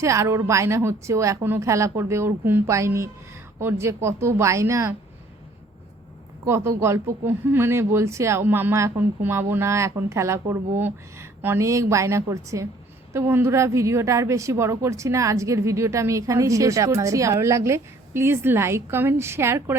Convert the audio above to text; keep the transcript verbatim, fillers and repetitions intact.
আর ওর বায়না হচ্ছে, ও এখনও খেলা করবে, ওর ঘুম পায়নি। ওর যে কত বায়না, কত গল্প মানে বলছে, মামা এখন ঘুমাবো না, এখন খেলা করব, অনেক বায়না করছে। তো বন্ধুরা, ভিডিওটা আর বেশি বড় করছি না, আজকের ভিডিওটা আমি এখানেই শেষ করছি। ভালো লাগলে please like, comment, share করে।